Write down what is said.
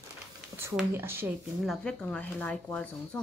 Chhung hi a shape in la vek anga helai kual zawng zawng.